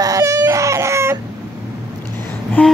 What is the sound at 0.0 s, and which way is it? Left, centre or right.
Baby cry, right.